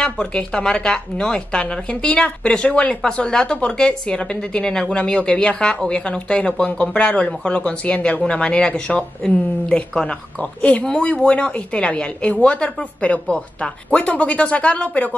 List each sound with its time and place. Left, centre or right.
0.0 s a woman's voice: centre